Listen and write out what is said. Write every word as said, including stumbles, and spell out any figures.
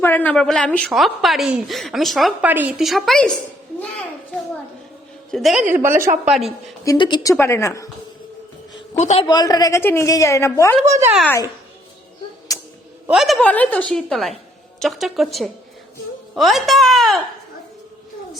পারে না, আবার বলে আমি সব পারি, আমি সব পারি। তুই সব পারিস? দেখেছিস, বলে সব পারি, কিন্তু কিচ্ছু পারে না। কোথায় বলটা রেখেছে নিজেই জানে না। বল কোথায়? ওই তো বল, ওই তো সিঁড়ির তলায় চকচক করছে, ওই তো।